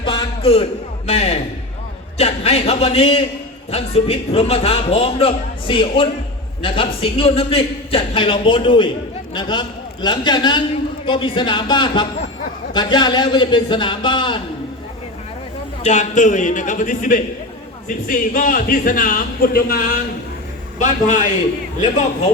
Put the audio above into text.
ปานเกิดแม่ จัดให้ครับวันนี้ท่านสุพิษพรหมทาพร้อมด้วยเสี่ยอ้นนะครับ สิงห์ยนต์น้ำพริกจัดให้ลองโบนด้วยนะครับ หลังจากนั้นก็มีสนามบ้านผักกัดหญ้าแล้วก็จะเป็นสนามบ้าน จานเตยนะครับวันที่11 14 ก็ที่สนามกุดยงาง บ้านไผ่แล้วก็เขา